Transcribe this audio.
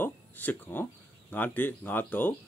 8 ခွန် 51 53။